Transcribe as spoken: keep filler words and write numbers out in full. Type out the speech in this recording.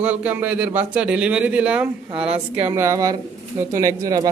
কালকে আমরা এদের বাচ্চা ডেলিভারি দিলাম, আর আজকে আমরা আবার নতুন এক জোড়া।